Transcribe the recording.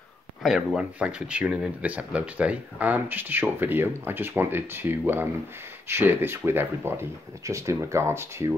Hi everyone, thanks for tuning into this upload today. Just a short video. I just wanted to share this with everybody, just in regards to